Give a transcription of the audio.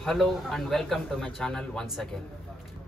Hello and welcome to my channel once again.